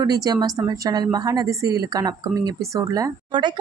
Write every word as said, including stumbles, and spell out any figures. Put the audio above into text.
D J M S Tamil channel. Mahanadi சீரியலுக்கான upcoming எபிசோடில்.